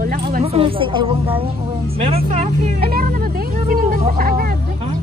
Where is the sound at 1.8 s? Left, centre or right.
Centre.